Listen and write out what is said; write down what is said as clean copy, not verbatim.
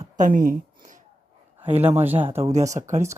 आत्ता मी आईला माझ्या आता उद्या सकाळीच.